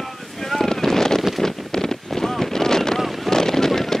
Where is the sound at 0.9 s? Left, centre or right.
Centre.